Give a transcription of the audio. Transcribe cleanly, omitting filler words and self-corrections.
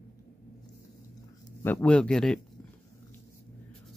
But we'll get it.